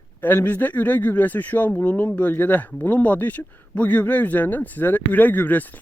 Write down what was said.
Elimizde üre gübresi şu an bulunduğum bölgede bulunmadığı için bu gübre üzerinden sizlere üre gübresi.